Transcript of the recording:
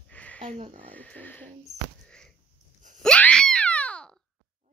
I don't know how to turn turns. No!